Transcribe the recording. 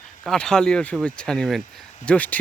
কাঁঠালীয় শুভেচ্ছা নেবেন। জ্যৈষ্ঠী।